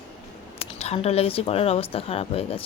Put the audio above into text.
ঠান্ডা লেগেছে, গলার অবস্থা খারাপ হয়ে গেছে।